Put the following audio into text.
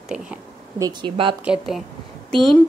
हैं। देखिए बाप कहते हैं तीन।